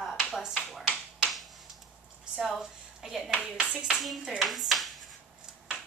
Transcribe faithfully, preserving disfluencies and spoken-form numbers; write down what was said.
Uh, plus four. So I get negative sixteen thirds.